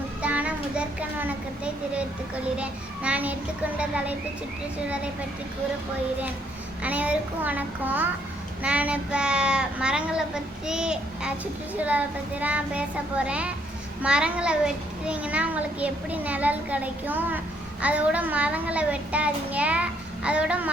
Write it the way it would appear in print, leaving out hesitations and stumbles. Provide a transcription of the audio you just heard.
முத்தான முதற்கண் வணக்கத்தை தெரிவித்துக் கொள்கிறேன். நான் எடுத்துக்கொண்ட தலைப்பு சுற்றுச்சூழலை பற்றி கூறப்போகிறேன். அனைவருக்கும் வணக்கம். நான் இப்போ மரங்களை பற்றி, சுற்றுச்சூழலை பற்றி தான் பேச போகிறேன். மரங்களை வெட்டுறீங்கன்னா உங்களுக்கு எப்படி நிழல் கிடைக்கும்? அதோட மரங்களை வெட்டாதீங்க. அதோட.